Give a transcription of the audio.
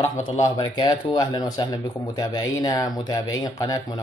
ورحمة الله وبركاته. أهلا وسهلا بكم متابعينا متابعين قناة.